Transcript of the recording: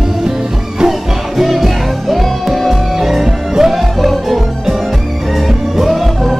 Konpa dirèk. Oh, oh, oh, oh. Oh, oh.